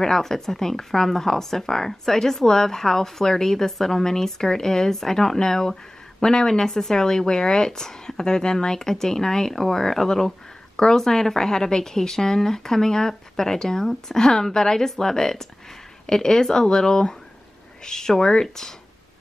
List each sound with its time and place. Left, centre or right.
0.0 s speech: centre